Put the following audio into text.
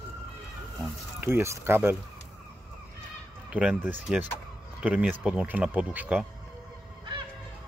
Tu jest kabel, którym jest podłączona poduszka.